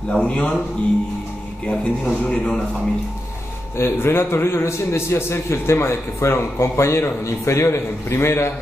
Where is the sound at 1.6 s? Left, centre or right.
Centre.